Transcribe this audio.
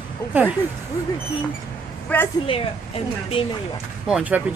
O Burger King brasileiro é bem melhor. Bom, a gente vai pedir.